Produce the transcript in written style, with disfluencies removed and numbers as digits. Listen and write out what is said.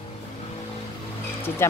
Cicak.